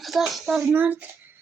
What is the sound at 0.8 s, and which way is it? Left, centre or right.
Speech, right.